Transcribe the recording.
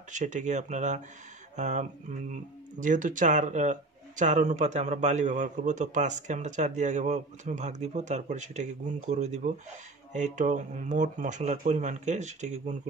সেটাকে আপনারা যেহেতু 4 অনুপাতে আমরা বালি ব্যবহার করব, তো 5কে আমরা 4 দিয়ে আগে প্রথমে ভাগ দিব, তারপরে সেটাকে গুণ করে দিব। এই তো মোট মশলার পরিমাণকে সেটাকে গুণ।